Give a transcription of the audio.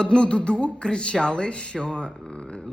Одну дуду кричали, що.